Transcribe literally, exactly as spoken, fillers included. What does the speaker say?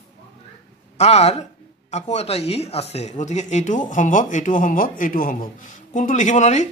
আৰ আকৌ এটা ই আছে। গতিকে এইটো সম্ভৱ, এইটোও সম্ভৱ, এইটোও সম্ভৱ। কোনটো লিখিব নোৱাৰি?